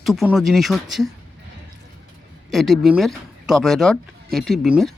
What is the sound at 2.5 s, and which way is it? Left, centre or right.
Speech, centre.